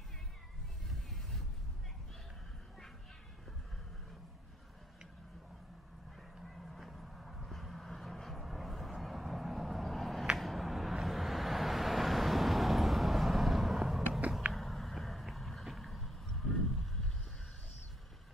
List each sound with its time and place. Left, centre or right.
0.8 s music: centre
6.3 s vehicle: centre
13.7 s a sound: centre